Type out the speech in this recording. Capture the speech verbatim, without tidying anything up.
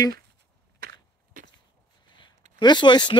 This way, Snoopy.